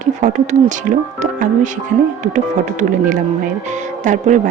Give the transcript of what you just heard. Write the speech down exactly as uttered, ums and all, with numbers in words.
Photo তুলছিল, তো আমিও সেখানে দুটো ফটো তুলে নিলাম মায়ের। তারপরে।